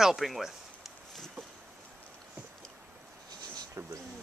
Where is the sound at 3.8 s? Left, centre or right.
Right.